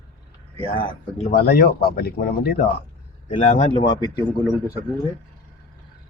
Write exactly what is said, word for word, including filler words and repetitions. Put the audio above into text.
Ayan. Pag lumalayo, babalik mo naman dito. Kailangan lumapit yung gulong doon sa guhit.